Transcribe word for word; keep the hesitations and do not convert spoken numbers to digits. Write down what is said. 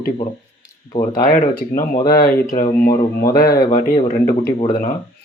குட்டி போடும். இப்போ ஒரு தாயாடு வச்சுக்கின்னா மொதல் ஈத்தில் ஒரு மொதல் வாட்டி ஒரு ரெண்டு குட்டி போடுதுன்னா.